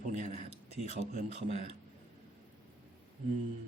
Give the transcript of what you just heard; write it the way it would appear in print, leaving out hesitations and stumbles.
พวกเนี้ยนะฮะที่เขาเพิ่มเข้ามา